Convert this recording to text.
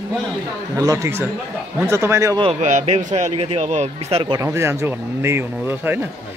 ल ठिक छ, हुन्छ। तपाईँले अब व्यवसाय अलिकति अब बिस्तारो घटाउँदै जान्छु भन्ने हुनुहुँदो छ होइन?